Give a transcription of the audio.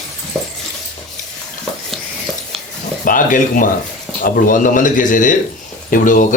బాగా గెలుకుమా. అప్పుడు 100 మందికి చేసేది, ఇప్పుడు ఒక.